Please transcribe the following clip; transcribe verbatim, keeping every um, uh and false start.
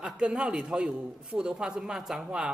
啊，根号里头有负的话是骂脏话。